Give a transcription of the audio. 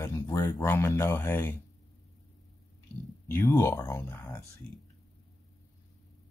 Letting Greg Roman know, hey, you are on the hot seat.